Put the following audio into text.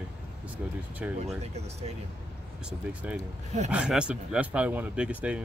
Let's go do some charity work. What did you think of the stadium? It's a big stadium. That's probably one of the biggest stadiums.